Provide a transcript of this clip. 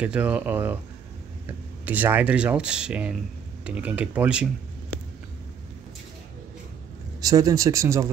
Get the desired results, and then you can get polishing. Certain sections of the